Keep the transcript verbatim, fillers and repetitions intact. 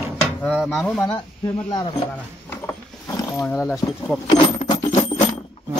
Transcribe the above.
Mana bu mana temirlarimiz mana. Aralashib ketib qolibdi.